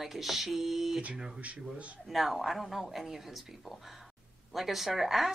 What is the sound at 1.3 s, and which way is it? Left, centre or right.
Speech, right.